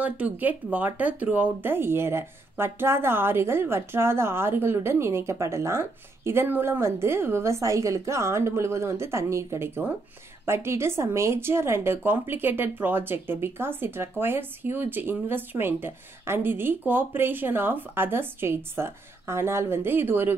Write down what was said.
To get water throughout the year. வற்றாத ஆறுகள் வற்றாத ஆறுகளுடன் இணைக்கப்படலாம். இதன் மூலம் வந்து விவசாயிகளுக்கு ஆண்டு முழுவதும் வந்து தண்ணீர் கிடைக்கும். But it is a major and complicated project because it requires huge investment and the cooperation of other states. ஆனால் வந்து இது ஒரு